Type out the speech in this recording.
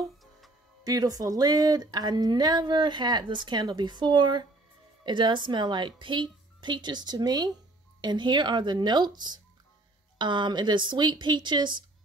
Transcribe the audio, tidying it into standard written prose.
Beautiful lid. I never had this candle before. It does smell like peaches to me. And here are the notes. It is sweet peaches,